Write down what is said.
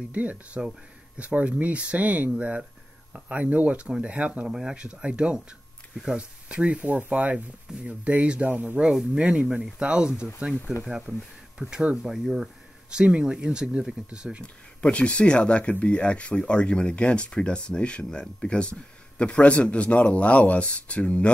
Did. So as far as me saying that I know what's going to happen out of my actions, I don't. Because 3, 4, 5 days down the road, many, many thousands of things could have happened perturbed by your seemingly insignificant decision. But you see how that could be actually argument against predestination then, because the present does not allow us to know.